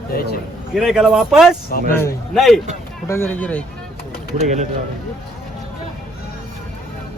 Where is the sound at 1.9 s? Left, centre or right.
Centre.